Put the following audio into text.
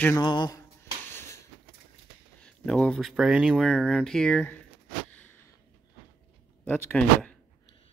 All. No overspray anywhere around here. That's kind of